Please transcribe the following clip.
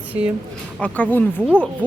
А кавун.